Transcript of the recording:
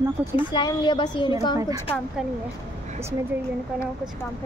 ना कुछ ना। स्लाइम लिया बस, यूनिकॉर्न कुछ काम का नहीं है इसमें, जो यूनिकॉर्न है वो कुछ काम का।